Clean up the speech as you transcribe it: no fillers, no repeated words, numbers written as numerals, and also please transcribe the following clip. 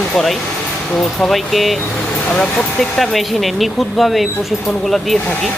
করাই। তো সবাইকে আমরা প্রত্যেকটা মেশিনে নিখুঁতভাবে এই প্রশিক্ষণগুলো দিয়ে থাকি।